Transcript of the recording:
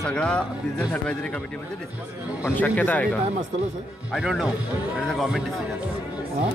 सगळा business advisory कमिटीमध्ये discuss. पण शक्यता आहे का? टायम आसतलो sir? I don't know, that is a government decision.